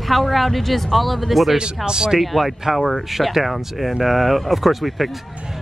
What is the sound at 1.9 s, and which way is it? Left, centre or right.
Speech, right.